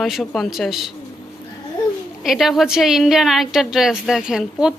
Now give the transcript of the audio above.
950। এটা হচ্ছে ইন্ডিয়ান আরেকটা ড্রেস দেখেন।